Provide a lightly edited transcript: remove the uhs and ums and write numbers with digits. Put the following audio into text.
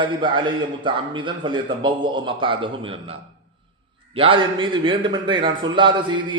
கதிப அலைய முத்தஅம்மிதன் ஃபல்யதபவ்வ மக்அதஹு மினன்னார். யார் என் மீது வேண்டுமென்றே நான் சொல்லாத செய்தியை